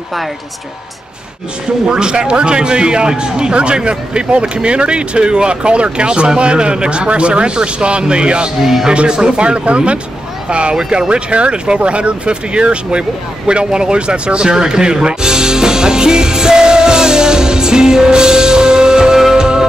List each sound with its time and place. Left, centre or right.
1.9 s a man's voice: right
10.8 s a man's voice: right
11.1 s speech: right
14.5 s speech: right